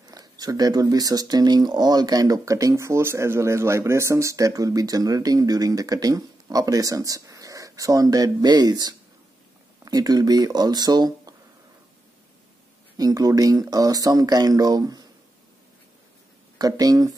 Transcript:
So that will be sustaining all kind of cutting force as well as vibrations that will be generating during the cutting operations. So on that base, it will be also including some kind of cutting